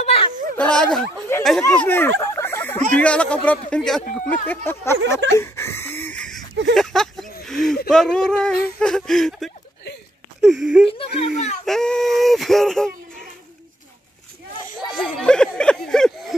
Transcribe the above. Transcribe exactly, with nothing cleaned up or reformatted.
चलो आ जाओ, ऐसा कुछ नहीं, भीगा वाला कपड़ा पहन के घूमे पर रो रहा है।